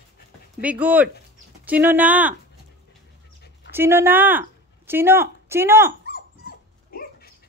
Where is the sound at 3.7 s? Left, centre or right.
Centre.